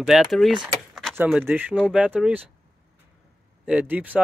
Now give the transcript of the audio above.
Batteries, some additional batteries. They're deep.